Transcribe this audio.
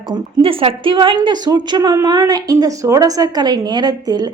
இந்த சக்தி வாய்ந்த சூட்சமமான இந்த சோடசக்கலை நேரத்தில்.